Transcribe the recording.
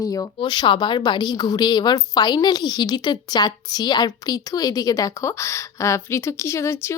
ও সবার বাড়ি ঘুরে এবার ফাইনালি হিলিতে যাচ্ছি। আর পৃথু এদিকে দেখো, পৃথু কি সুন্দর।